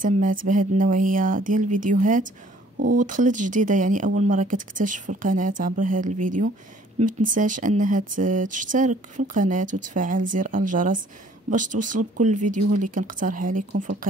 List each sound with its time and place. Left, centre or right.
0.0 s speech: right